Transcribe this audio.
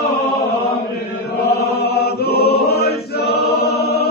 Радуйся.